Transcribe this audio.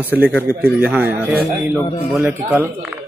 से लेकर के फिर यहाँ आया। फिर ये लोग बोले कि कल।